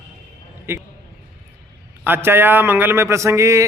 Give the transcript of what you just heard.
आजच्या या मंगलमय प्रसंगी.